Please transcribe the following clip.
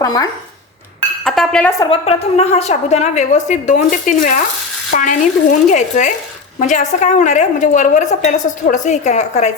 प्रमाण. आता आपल्याला सर्वात प्रथम ना हा साबुदाणा व्यवस्थित 2 ते 3 वेळा पाण्याने धुवून घ्यायचं आहे. म्हणजे असं काय होणार आहे, म्हणजे वरवरच आपल्याला असं थोडंसं हे करायचं.